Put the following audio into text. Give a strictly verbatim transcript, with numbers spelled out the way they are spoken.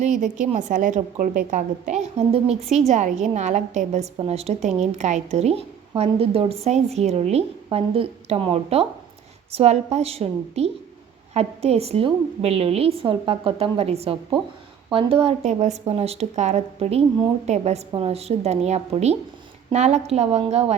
ಇದಕ್ಕೆ ಮಸಾಲೆ ರುಬ್ಕೊಳ್ಬೇಕಾಗುತ್ತೆ. ಒಂದು ಮಿಕ್ಸಿ ಜಾರಿಗೆ ನಾಲ್ಕು ಟೇಬಲ್ ಸ್ಪೂನಷ್ಟು ತೆಂಗಿನಕಾಯಿ ತುರಿ, ಒಂದು ದೊಡ್ಡ ಸೈಜ್ ಈರುಳ್ಳಿ, ಒಂದು ಟೊಮೊಟೊ, ಸ್ವಲ್ಪ ಶುಂಠಿ, ಹತ್ತು ಎಸಳು ಬೆಳ್ಳುಳ್ಳಿ, ಸ್ವಲ್ಪ ಕೊತ್ತಂಬರಿ ಸೊಪ್ಪು, ಒಂದೂವರೆ ಟೇಬಲ್ ಸ್ಪೂನಷ್ಟು ಖಾರದ ಪುಡಿ, ಮೂರು ಟೇಬಲ್ ಸ್ಪೂನಷ್ಟು ಧನಿಯಾ ಪುಡಿ, ನಾಲ್ಕು ಲವಂಗ.